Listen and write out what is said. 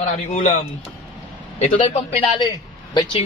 Maraming ulam. Ito daw yung pang pinale. By.